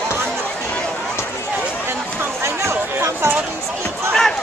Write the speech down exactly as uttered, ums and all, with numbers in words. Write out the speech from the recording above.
On the field and pump, I know, pump all these kids up.